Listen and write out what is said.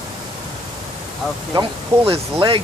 Okay. Don't pull his leg.